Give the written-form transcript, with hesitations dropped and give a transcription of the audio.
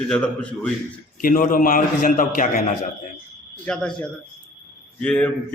ज़्यादा खुशी हो ही नहीं सकती। किन्नौर और महावर की जनता को क्या कहना चाहते हैं? ज़्यादा से ज़्यादा। ये।